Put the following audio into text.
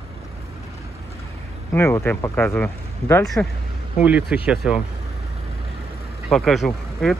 Ну и вот я вам показываю дальше улицы. Сейчас я вам покажу.